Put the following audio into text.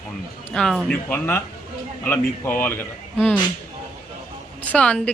ఉంది. నేను కొన్నా మళ్ళీ మీకు పోవాలి కదా. సో.